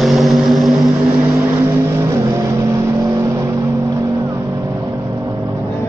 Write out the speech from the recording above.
(no speech)